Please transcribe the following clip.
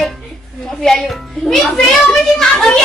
มาเฟียอยู่ มิดฟิลด์ไม่ใช่มาเฟีย